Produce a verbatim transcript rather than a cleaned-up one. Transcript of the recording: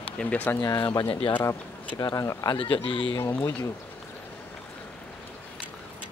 Yang biasanya banyak di Arab, sekarang ada juga di Mamuju.